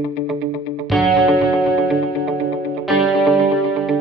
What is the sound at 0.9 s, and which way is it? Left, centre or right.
Music, centre.